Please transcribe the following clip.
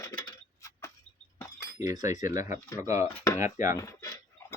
โอเคใส่เสร็จแล้วครับ แล้วก็มางัดยาง